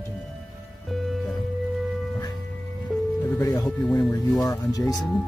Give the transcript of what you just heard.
Okay. All right. Everybody, I hope you're winning where you are. I'm Jason.